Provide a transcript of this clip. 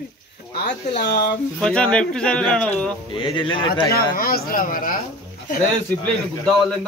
కొంచెం left side నువ్వు. ఏ జల్లి. అరే సిప్లీ గుద్దా.